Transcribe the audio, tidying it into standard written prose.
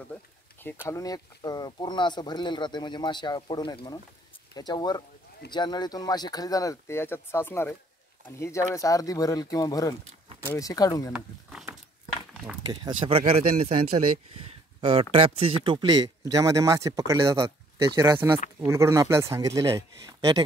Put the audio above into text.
हे खालून एक पूर्ण असं भरलेलं राहते, म्हणजे मासे पडू नयेत म्हणून. याच्यावर ज्या नळीतून मासे खाली जाणार ते याच्यात साचणार आहे आणि ही ज्यावेळेस अर्धी भरल किंवा भरल त्यावेळेस हे काढून घेणार. ओके, अशा प्रकारे त्यांनी सांगितलेलं आहे ट्रॅपची जी टोपली आहे ज्यामध्ये मासे पकडले जातात त्याची रचना उलगडून आपल्याला सांगितलेली आहे. या ठिकाणी.